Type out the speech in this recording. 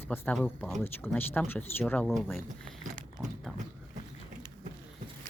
Поставив паличку, значить, там щось вчора ловив. Вон там.